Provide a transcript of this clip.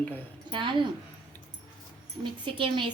కాదు, మిక్సీకి.